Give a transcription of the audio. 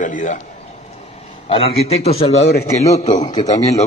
Realidad. Al arquitecto Salvador Schelotto, que también lo